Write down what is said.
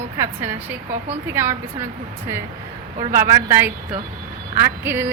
ও খাচ্ছে না, সেই কখন থেকে আমার পিছনে ঘুরছে। ওর বাবার দায়িত্ব আখ কিনে।